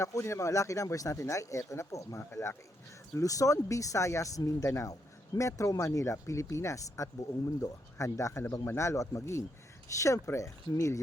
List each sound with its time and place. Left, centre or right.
0.0 s speech: left
3.2 s speech: left